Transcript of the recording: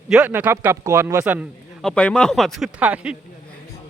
เยอะนะครับกลับก่อนว่าสั่นเอาไปมาหอดสุดท้าย